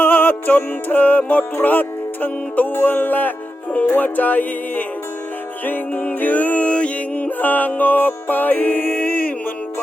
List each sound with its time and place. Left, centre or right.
0.0 s music: left